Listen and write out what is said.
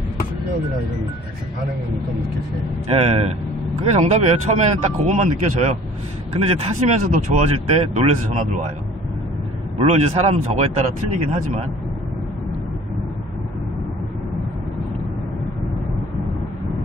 출력이나 이런 엑셀 반응은 좀 느꼈어요. 예, 그게 정답이에요. 처음에는 딱 그것만 느껴져요. 근데 이제 타시면서 더 좋아질 때 놀래서 전화들 와요. 물론 이제 사람 저거에 따라 틀리긴 하지만.